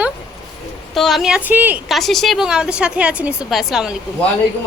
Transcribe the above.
তো আমি আছি কাশিসে এবং আমাদের সাথে আছেন ইউসুফ ভাই। আসসালামু আলাইকুম। ওয়ালাইকুম।